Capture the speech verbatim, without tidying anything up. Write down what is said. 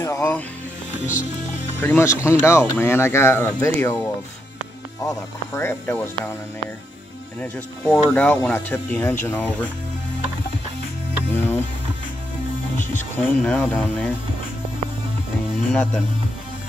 It's pretty much cleaned out, man. I got a video of all the crap that was down in there, and it just poured out when I tipped the engine over. You know, she's clean now down there. Ain't nothing.